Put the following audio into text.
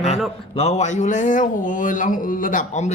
ไหมลูก เราไหวอยู่แล้วโอ้ยเราระดับออม